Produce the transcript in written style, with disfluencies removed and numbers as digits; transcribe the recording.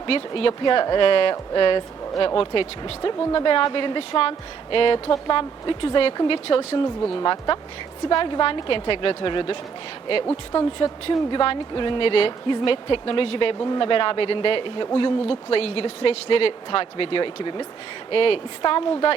Bir yapıya ortaya çıkmıştır. Bununla beraberinde şu an toplam 300'e yakın bir çalışanımız bulunmakta. Siber güvenlik entegratörüdür. Uçtan uça tüm güvenlik ürünleri, hizmet, teknoloji ve bununla beraberinde uyumlulukla ilgili süreçleri takip ediyor ekibimiz. İstanbul'da